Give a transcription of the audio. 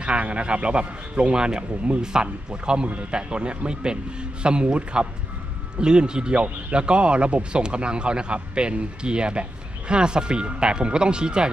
ทางนะครับ แล้วแบบลงมาเนี่ยโอ้โหมือสั่นปวดข้อมือเลย แต่ตัวเนี้ยไม่เป็น smooth ครับ ลื่นทีเดียว แล้วก็ระบบส่งกำลังเขานะครับ เป็นเกียร์แบบ 5 speed แต่ผมก็ต้องชี้แจง